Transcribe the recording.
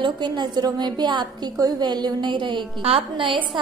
की नजरों में भी आपकी कोई वैल्यू नहीं रहेगी। आप नए